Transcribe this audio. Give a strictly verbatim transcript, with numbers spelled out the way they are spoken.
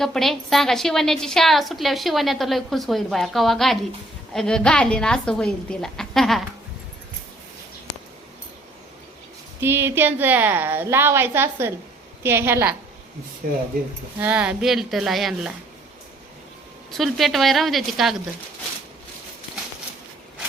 कपडे सांगा. शिवण्याची शाळा सुटल्यावर शिवण्या तर लय खुश होईल बाया, कवा घाली अगं घाली ना असं होईल तिला. ती त्यांचं लावायचं असेल त्या ह्याला. हा, बेल्टला ह्यांना चूल पेटवाय राहू दे ती कागद.